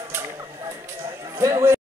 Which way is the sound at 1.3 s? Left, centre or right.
Right.